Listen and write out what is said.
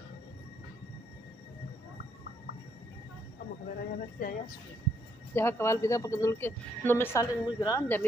Vamos a ver allá, a ver si hay eso. Deja acabar el video porque no me salen muy grandes.